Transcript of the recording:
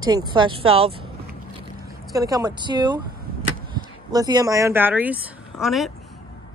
Tank flush valve. It's going to come with two lithium ion batteries on it.